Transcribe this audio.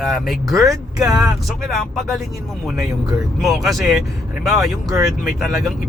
May GERD ka, so kailangan pagalingin mo muna yung GERD mo. Kasi, halimbawa, yung GERD may talagang